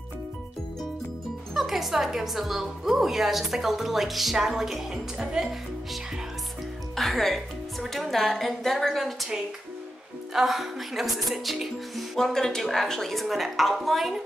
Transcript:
Okay, so that gives a little, ooh, yeah, just like a little like shadow, like a hint of it. Shadows. All right, so we're doing that, and then we're going to take, oh, my nose is itchy. What I'm gonna do actually is I'm gonna outline.